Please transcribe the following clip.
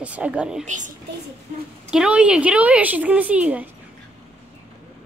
I got it. Daisy, Daisy, no. Get over here, get over here. She's gonna see you guys.